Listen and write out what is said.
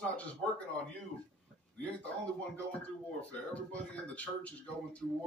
Not just working on you. You ain't the only one going through warfare. Everybody in the church is going through